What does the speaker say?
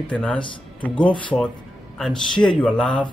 Us to go forth and share your love.